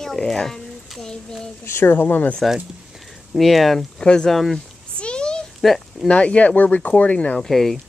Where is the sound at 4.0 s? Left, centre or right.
Centre.